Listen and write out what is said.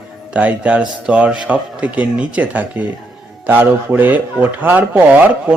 তাই তার স্তর সব থেকে নিচে থাকে। তার উপরে ওঠার পর।